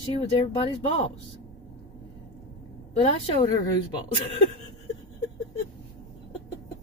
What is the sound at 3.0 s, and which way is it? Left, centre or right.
Speech, left.